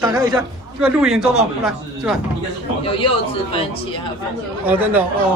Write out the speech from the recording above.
打开一下，这个录影中哦，来，这个有柚子、番茄，还有凤梨。哦，真的哦。